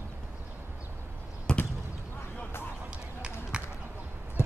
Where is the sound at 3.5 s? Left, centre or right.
Centre.